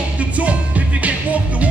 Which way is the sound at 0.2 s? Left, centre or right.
Centre.